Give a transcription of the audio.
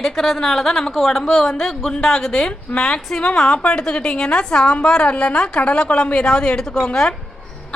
எடுக்கிறதுனால தான் நமக்கு உடம்பு வந்து குண்டாகுது. மேக்ஸிமம் ஆப்பம் எடுத்துக்கிட்டிங்கன்னா சாம்பார் இல்லைன்னா கடலை குழம்பு ஏதாவது எடுத்துக்கோங்க.